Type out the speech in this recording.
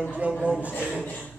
Joe Goldstein.